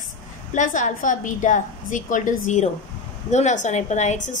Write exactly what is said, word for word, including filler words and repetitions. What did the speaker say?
Plus alpha beta is equal to zero. இதுவும் நான் சொன்னேன் இப்போ தான். எக்ஸ்.